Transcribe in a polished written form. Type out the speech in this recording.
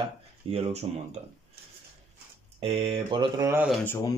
Y yo lo uso un montón. Por otro lado, en segundo